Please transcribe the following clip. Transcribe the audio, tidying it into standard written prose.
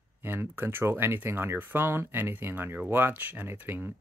and control anything on your phone, anything on your watch, anything